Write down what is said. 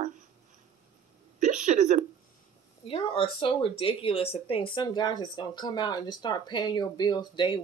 This shit is Y'all are so ridiculous to think some guy's just gonna come out and just start paying your bills day.